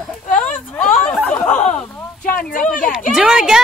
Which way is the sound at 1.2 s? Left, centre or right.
Left.